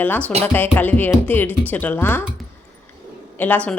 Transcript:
எல்லாம் சுண்டைக்காயை கழுவி எடுத்து இடிச்சிடலாம். எல்லா சுண்டை.